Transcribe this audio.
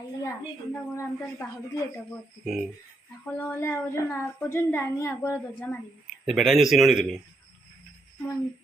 আইয়া আমরা ঘরে আমরা বাহরি দিয়ে এটা ভর্তি। এখন হলে ওজন ওজন ডানি আগর দরজা মারি। বেটা চিনো নি তুমি?